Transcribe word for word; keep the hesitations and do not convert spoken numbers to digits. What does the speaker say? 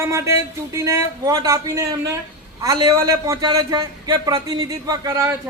માટે ચૂંટીને વોટ આપીને એમને આ લેવલે પહોંચાડે છે કે પ્રતિનિધિત્વ કરાવે છે.